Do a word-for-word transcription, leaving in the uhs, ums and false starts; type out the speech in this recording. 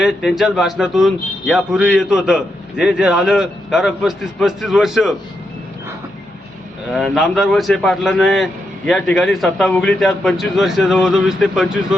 त्यांच्याच भाषणातून यापूर्वी येत होतं जे जे झालं, कारण पस्तीस पस्तीस वर्ष अं, नामदार वळसे पाटलाने या ठिकाणी सत्ता भोगली. त्यात पंचवीस वर्ष, जवळजवळ वीस ते पंचवीस.